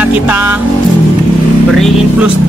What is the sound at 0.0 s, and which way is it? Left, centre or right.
Speech, centre.